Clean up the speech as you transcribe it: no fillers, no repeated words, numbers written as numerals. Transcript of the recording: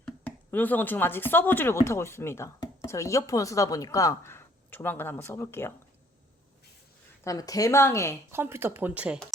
이 녀석은 지금 아직 써보지를 못하고 있습니다. 제가 이어폰 쓰다 보니까 조만간 한번 써볼게요. 그다음에 대망의 컴퓨터 본체.